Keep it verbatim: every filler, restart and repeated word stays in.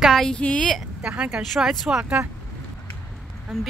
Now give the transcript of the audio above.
Kai hi tahan kan hruai chhuak a. An.